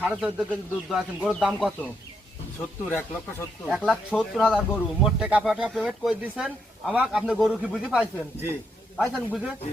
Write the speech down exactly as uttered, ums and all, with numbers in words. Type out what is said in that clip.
সাড়ে চোদ্দ কেজি দুধ আছেন। গরুর দাম কত? সত্তর, এক লক্ষ সত্তর। এক লাখ সত্তর হাজার গরু। মোট টাকা টাকা পেমেন্ট করে দিয়েছেন আমাকে। আপনি গরু কি বুঝে পাইছেন? জি। পাইছেন বুঝে?